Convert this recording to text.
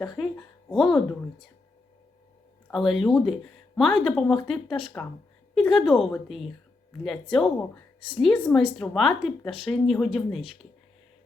Птахи голодують. Але люди мають допомогти пташкам, підгодовувати їх. Для цього слід змайструвати пташині годівнички.